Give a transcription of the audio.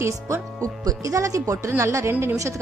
Teaspoon உப்பு. இதெல்லாத்தையும் போட்டு நல்லா 2 நிமிஷத்துக்கு.